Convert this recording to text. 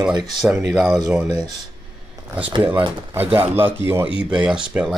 Like $70 on this. I got lucky on eBay. I spent like